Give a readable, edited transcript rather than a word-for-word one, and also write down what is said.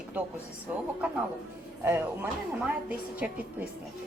Тіктоку, зі свого каналу, у мене немає 1000 підписників.